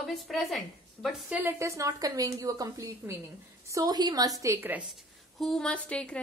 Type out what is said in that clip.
Is present, but still it is not conveying you a complete meaning. So he must take rest. Who must take rest?